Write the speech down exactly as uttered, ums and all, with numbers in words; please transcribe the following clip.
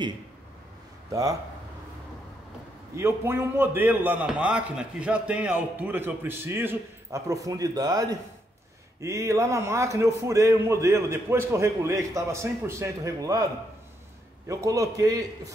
Tá? E eu ponho um modelo lá na máquina que já tem a altura que eu preciso, a profundidade. E lá na máquina eu furei o modelo. Depois que eu regulei, que estava cem por cento regulado, eu coloquei,